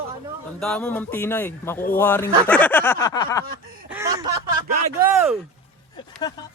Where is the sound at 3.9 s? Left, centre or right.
Centre.